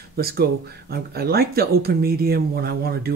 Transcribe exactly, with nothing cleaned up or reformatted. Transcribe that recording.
Let's go. I, I like the open medium when I want to do